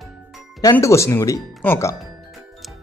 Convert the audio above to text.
രണ്ട് ക്വസ്റ്റിനും കൂടി നോക്കാം.